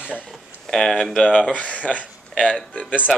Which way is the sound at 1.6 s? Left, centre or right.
Left.